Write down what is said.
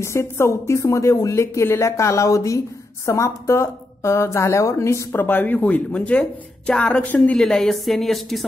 334 मध्ये उल्लेख केलेल्या कालावधी समाप्त झाल्यावर निष्प्रभावी होईल. म्हणजे जे आरक्षण दिलेलं आहे SC आणि ST.